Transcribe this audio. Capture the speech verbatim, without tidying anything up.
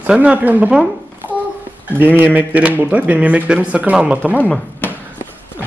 Sen ne yapıyorsun babam? Benim yemeklerim burada. Benim yemeklerimi sakın alma, tamam mı?